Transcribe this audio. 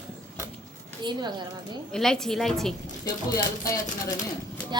ఏంది బంగారం అది? ఇలాచీ, ఇలాచీ. చెప్పు, యాలక్కాయ వచ్చినారని.